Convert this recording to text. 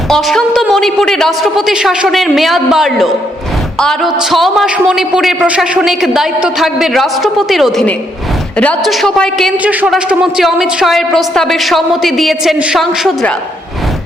অশান্ত মণিপুরে রাষ্ট্রপতি শাসনের মেয়াদ বাড়ল। আরও 6 মাস মণিপুরের প্রশাসনিক দায়িত্ব থাকবে রাষ্ট্রপতির অধীনে। রাজ্যসভায় কেন্দ্রীয় স্বরাষ্ট্রমন্ত্রী অমিত শাহের প্রস্তাবে সম্মতি দিয়েছেন সাংসদরা।